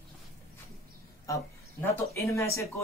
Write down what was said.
अब ना तो इनमें से कोई।